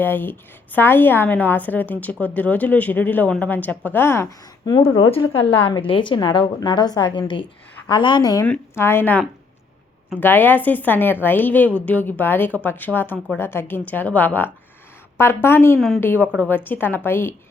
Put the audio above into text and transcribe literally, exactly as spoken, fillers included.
సాయి ఆమెను ఆశీర్వదించి కొద్ది రోజులు షిరిడిలో ఉండమని చెప్పగా మూడు రోజుల కల్లా ఆమె లేచి నడవ నడవసాగింది. అలానే ఆయన గయాసిస్ అనే రైల్వే ఉద్యోగి భార్యకు పక్షవాతం కూడా తగ్గించారు బాబా. పర్భానీ నుండి ఒకడు వచ్చి తనపై.